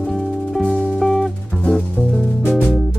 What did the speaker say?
(no speech)